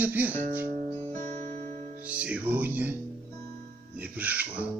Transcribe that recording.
Опять сегодня не пришла.